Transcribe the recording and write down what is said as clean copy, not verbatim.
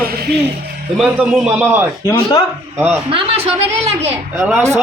কি? হিমন্ত মোৰ মামা হয়। হিমন্ত। অ। মামা সবেরই লাগে। এলা।